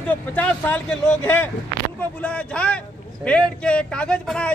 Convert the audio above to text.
जो 50 साल के लोग हैं उनको बुलाया जाए, बैठ के एक कागज बनाया।